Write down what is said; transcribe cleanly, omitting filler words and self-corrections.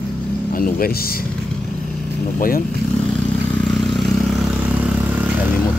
Ano guys? Ano ba yan? Kalimut.